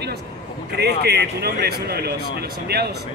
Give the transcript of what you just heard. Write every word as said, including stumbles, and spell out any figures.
¿Crees que tu nombre es uno de los, de los sondeados?